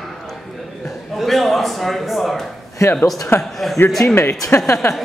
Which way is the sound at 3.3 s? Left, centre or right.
Left.